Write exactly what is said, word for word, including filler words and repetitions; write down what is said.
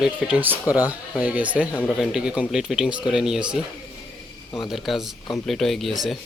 Complete fittings করা হয়ে গেছে। আমরা ফ্যানটিকে কমপ্লিট ফিটিংস করে নিয়েছি, আমাদের কাজ কমপ্লিট হয়ে গিয়েছে।